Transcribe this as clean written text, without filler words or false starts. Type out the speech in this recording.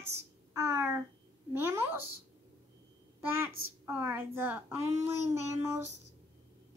Bats are mammals. Bats are the only mammals.